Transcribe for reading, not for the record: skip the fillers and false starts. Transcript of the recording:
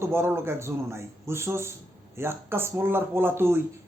বড় লোক একজনও নাই, বুঝছস? এই আক্কাস মোল্লার পোলা তুই।